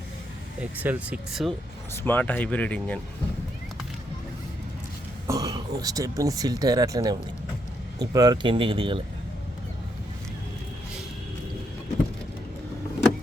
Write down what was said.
XL6 smart hybrid engine. Stepney seal tyre అట్లనే ఉంది, ఇప్పటివరకు కిందికి దిగలే.